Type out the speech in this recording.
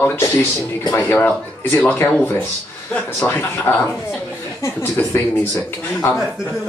I'll introduce you and you can make your out. Is it like Elvis? It's like, do the theme music.